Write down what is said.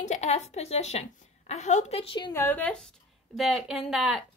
To S position. I hope that you noticed that in that